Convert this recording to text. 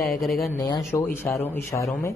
आया करेगा नया शो इशारों इशारों में।